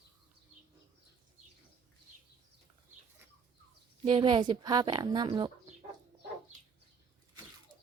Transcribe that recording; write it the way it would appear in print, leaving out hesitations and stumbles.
เดี๋ยวแม่สิพาไปอาบน้ำลูก